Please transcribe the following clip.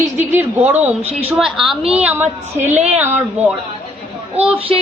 ডিগ্রির গরম, সেই সময় আমি, আমার ছেলে, আমার বর, ও সেই।